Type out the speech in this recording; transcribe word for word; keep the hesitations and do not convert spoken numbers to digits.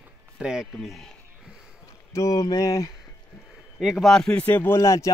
Track में। तो मैं एक बार फिर से बोलना चाह।